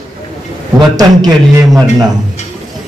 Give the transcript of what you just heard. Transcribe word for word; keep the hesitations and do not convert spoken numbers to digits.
वतन के लिए मरना.